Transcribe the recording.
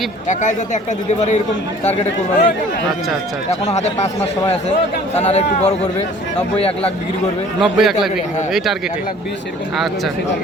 একাই যাতে একটা দিতে পারে এরকম টার্গেটে করবো। আচ্ছা আচ্ছা। এখনো হাতে 5 মাস সময় আছে, তা নাহলে একটু বড় করবে, 90-1 লাখ বিক্রি করবে। 90-1 লাখ বিক্রি করবে, এই টার্গেটে। 1 লাখ 20 এরকম বিক্রি করবে, সেই target।